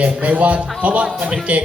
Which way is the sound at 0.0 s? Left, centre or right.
Right.